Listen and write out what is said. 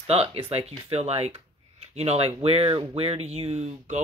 Stuck. It's like you feel like, you know, like where do you go?